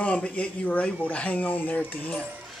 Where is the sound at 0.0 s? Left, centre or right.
Centre.